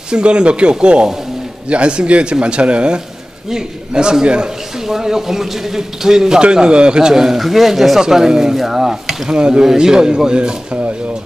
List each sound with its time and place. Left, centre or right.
0.1 s a man's voice: right
7.4 s speech: centre
8.0 s a man's voice: centre